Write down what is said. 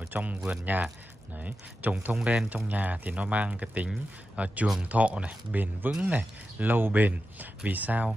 Trong vườn nhà. Đấy, trồng thông đen trong nhà thì nó mang cái tính trường thọ này, bền vững này, lâu bền. Vì sao?